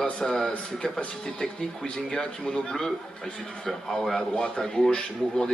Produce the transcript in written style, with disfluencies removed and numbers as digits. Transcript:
Grâce à ses capacités techniques, Huizinga, kimono bleu. Ah, il sait tout faire. Ah ouais, à droite, à gauche, mouvement.